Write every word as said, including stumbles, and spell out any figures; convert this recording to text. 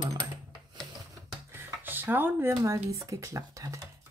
Wir mal. Schauen wir mal, wie es geklappt hat.